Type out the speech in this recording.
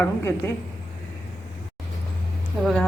काढून घेते. हे बघा.